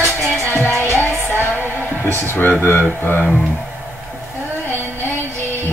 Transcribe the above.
This is where the